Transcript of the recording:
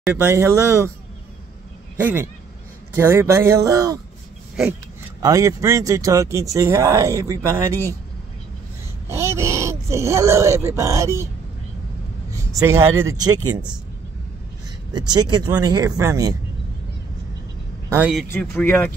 Everybody hello. Hayven, tell everybody hello. Hey, all your friends are talking. Say hi, everybody. Hayven, say hello, everybody. Say hi to the chickens. The chickens want to hear from you. Oh, you're too preoccupied.